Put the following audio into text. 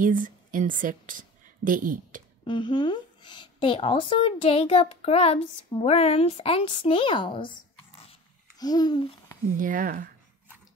These insects they eat. Mm-hmm. They also dig up grubs, worms, and snails. Yeah.